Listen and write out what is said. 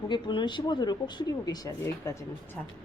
고객분은 15도를 꼭 숙이고 계셔야 돼요. 여기까지는. 자,